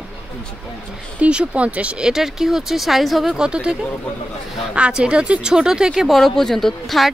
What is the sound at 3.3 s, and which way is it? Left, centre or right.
Speech, centre.